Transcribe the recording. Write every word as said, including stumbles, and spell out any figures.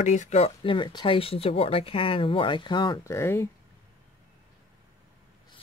Everybody's got limitations of what they can and what they can't do.